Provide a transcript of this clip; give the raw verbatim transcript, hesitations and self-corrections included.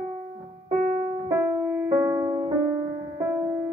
(no speech)